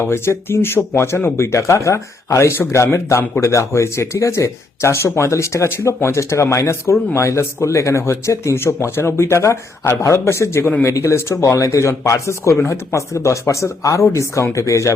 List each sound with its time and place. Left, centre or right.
0.0 s speech: left